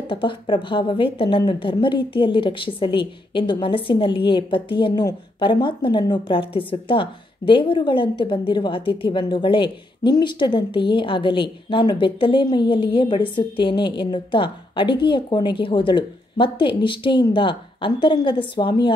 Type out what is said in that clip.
ತಪಃಪ್ರಭಾವವೇ ತನ್ನನ್ನು ಧರ್ಮರೀತಿಯಲ್ಲಿ ರಕ್ಷಿಸಲಿ ಎಂದು ಮನಸ್ಸಿನಲ್ಲಿಯೇ ಪತಿಯನ್ನು ಪರಮಾತ್ಮನನ್ನು ಪ್ರಾರ್ಥಿಸುತ್ತಾ, ದೇವರುಗಳಂತೆ ಬಂದಿರುವ ಅತಿಥಿ ಬಂಧುಗಳೇ, ನಿಮ್ಮಿಷ್ಟದಂತೆಯೇ ಆಗಲಿ, ನಾನು ಬೆತ್ತಲೆ ಮೈಯಲ್ಲಿಯೇ ಬಡಿಸುತ್ತೇನೆ ಎನ್ನುತ್ತಾ ಅಡಿಗೆಯ ಕೋಣೆಗೆ ಹೋದಳು. ಮತ್ತೆ ನಿಷ್ಠೆಯಿಂದ ಅಂತರಂಗದ ಸ್ವಾಮಿಯ.